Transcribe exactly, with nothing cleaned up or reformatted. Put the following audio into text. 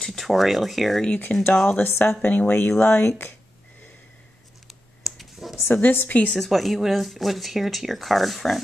Tutorial here. You can doll this up any way you like. So this piece is what you would, would adhere to your card front.